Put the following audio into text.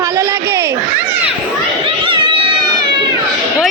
ভালো লাগে? ওই।